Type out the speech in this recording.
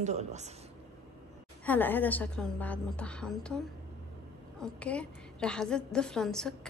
صندوق الوصف. هلا هذا شكلهم بعد ما طحنتهم. Okay، رح أضيف لهم سكر.